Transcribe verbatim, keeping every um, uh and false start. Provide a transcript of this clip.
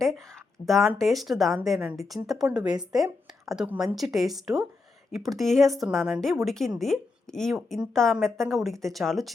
అంటే దాని టేస్ట్ దాందేనండి. చింతపండు వేస్తే అదొక మంచి టేస్టు. ఇప్పుడు తీసేస్తున్నానండి, ఉడికింది. ఈ ఇంత మెత్తంగా ఉడికితే చాలు.